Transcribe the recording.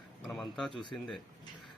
మనమంతా చూసిందే.